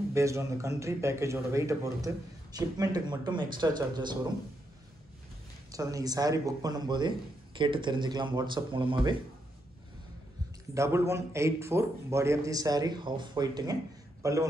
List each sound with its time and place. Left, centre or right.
0.1 s a man's voice: centre
5.7 s a man's voice: centre
10.7 s a man's voice: centre